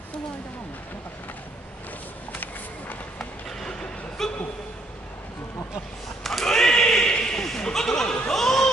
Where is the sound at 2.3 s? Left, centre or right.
Left.